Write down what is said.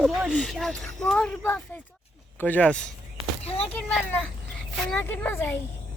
বরিশাল মোর বাপে। কই যাস? খেলনা কিনবার না, খেলনা কিনবা যাই।